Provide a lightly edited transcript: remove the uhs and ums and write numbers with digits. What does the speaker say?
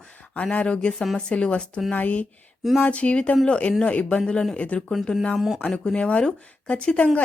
అనారోగ్య సమస్యలు వస్తున్నాయి, మా జీవితంలో ఎన్నో ఇబ్బందులను ఎదుర్కొంటున్నాము అనుకునేవారు ఖచ్చితంగా.